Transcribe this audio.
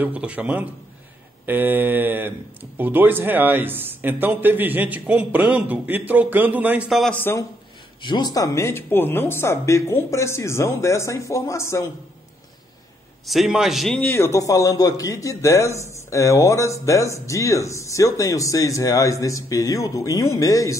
O que eu estou chamando? Por R$ 2. Então teve gente comprando e trocando na instalação, justamente por não saber com precisão dessa informação. Você imagine, eu estou falando aqui de 10 horas, 10 dias. Se eu tenho R$ 6 nesse período, em um mês,